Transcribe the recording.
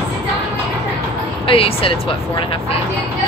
Oh, you said it's what, 4.5 feet?